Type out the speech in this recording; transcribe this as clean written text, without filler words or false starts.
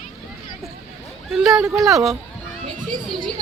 എന്താണ്, കൊള്ളാവോ?